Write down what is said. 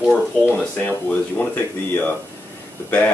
Before pulling a sample is you want to take the bag.